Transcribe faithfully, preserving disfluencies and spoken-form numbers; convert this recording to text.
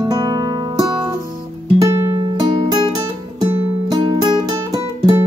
(no speech)